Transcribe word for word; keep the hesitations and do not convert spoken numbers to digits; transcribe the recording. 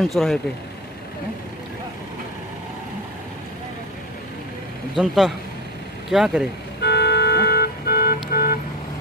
चौराहे पे जनता क्या करे।